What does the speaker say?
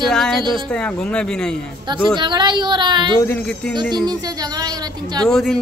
आए हैं दोस्तों, यहाँ घूमे भी नहीं है। तब से झगड़ा ही हो रहा है। 2 दिन की 3 दिन से झगड़ा ही हो रहा है, 3-4 2 दिन।